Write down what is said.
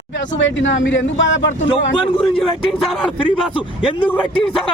Bus పెట్టినా మీరు ఎందుకు బాధపడుతున్నారు? ఎవ్వని గురించి పెట్టింది సార్? వాళ్ళు ఫ్రీ బస్సు ఎందుకు పెట్టింది సార్?